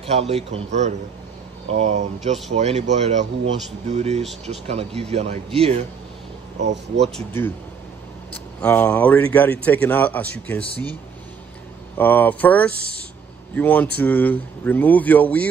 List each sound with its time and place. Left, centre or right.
0.0 s speech: right
7.2 s a man's voice: centre
12.0 s a man's voice: centre